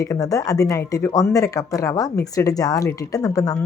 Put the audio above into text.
അതിനായിട്ടൊരു 1.5 cup റവ മിക്സിയുടെ ജാറിലിട്ടിട്ട് നമുക്ക് നന്നായി.